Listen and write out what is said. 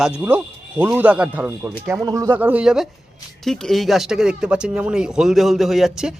গাছগুলো হলুদ আকার ধারণ করবে। কেমন হলুদ আকার হয়ে যাবে? ঠিক এই গাছটাকে দেখতে পাচ্ছেন যেমন এই হলদে হলদে হয়ে যাচ্ছে।